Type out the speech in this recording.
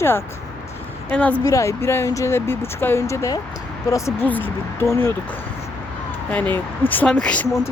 Sıcak. En az bir ay, bir ay önce de 1,5 ay önce de burası buz gibi donuyorduk. Yani 3 tane kış montu.